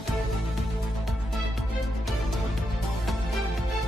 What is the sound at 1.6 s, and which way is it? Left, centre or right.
Music, centre.